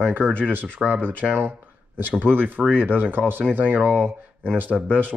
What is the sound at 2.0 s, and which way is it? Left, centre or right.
Speech, right.